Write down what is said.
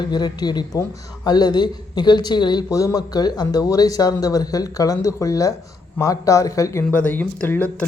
விரட்டியடிப்போம் அல்லது நிகழ்ச்சிகளில் பொதுமக்கள் அந்த ஊரை சார்ந்தவர்கள் கலந்து கொள்ள மாட்டார்கள் என்பதையும் தெள்ளத்.